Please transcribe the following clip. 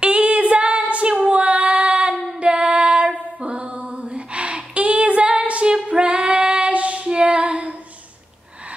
Isn't she wonderful? Isn't she precious?